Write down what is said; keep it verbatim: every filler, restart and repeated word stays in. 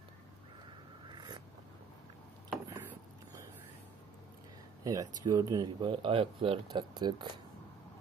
Evet, gördüğünüz gibi ayakları taktık.